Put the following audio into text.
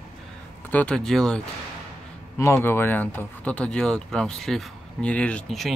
Кто-то делает много вариантов, кто-то делает прям слив, не режет, ничего.